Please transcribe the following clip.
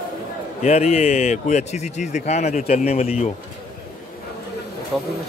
यार ये कोई अच्छी सी चीज़ दिखा ना जो चलने वाली हो। कॉफ़ी।